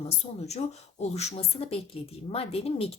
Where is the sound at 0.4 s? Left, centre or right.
Left.